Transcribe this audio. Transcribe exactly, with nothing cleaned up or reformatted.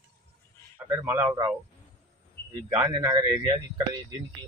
నా పేరు మలాలరావు. ఈ గాంధీనగర్ ఏరియా. ఇక్కడ దీనికి.